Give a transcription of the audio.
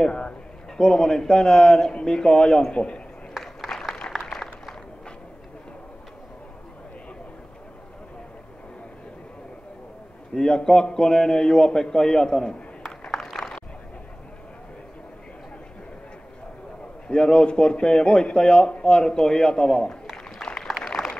Kolmonen tänään Mika Ajanko. Ja kakkonen Juha-Pekka Hietanen. Ja Roadsport B voittaja Arto Hietavala.